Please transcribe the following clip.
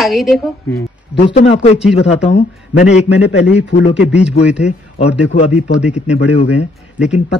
आ गई देखो। दोस्तों मैं आपको एक चीज बताता हूँ, मैंने एक महीने पहले ही फूलों के बीज बोए थे और देखो अभी पौधे कितने बड़े हो गए हैं, लेकिन पता।